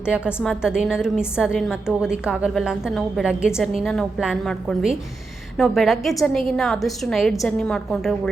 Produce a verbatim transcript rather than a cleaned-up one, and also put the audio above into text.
ಅಕಸ್ಮಾತ್ ಅದೇನಾದರೂ ಮಿಸ್ ಆದರೆ ಮತ್ತೆ ಹೋಗೋದಕ್ಕಾಗಲ್ವಲ್ಲ ಅಂತ ನಾವು ಬೆಳಗ್ಗೆ ಜರ್ನಿನ ನಾವು ಪ್ಲ್ಯಾನ್ ಮಾಡ್ಕೊಂಡ್ವಿ. ನಾವು ಬೆಳಗ್ಗೆ ಜರ್ನಿಗಿನ್ನ ಆದಷ್ಟು ನೈಟ್ ಜರ್ನಿ ಮಾಡಿಕೊಂಡ್ರೆ.